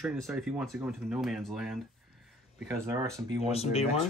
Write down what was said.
Trying to decide if he wants to go into the no man's land, because there are some B1s there next